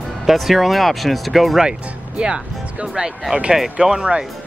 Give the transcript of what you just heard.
That's your only option, is to go right. Yeah, let's go right then. Okay, going right.